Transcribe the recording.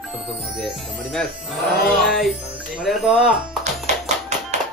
そのまで頑張ります。はい、ありがとう。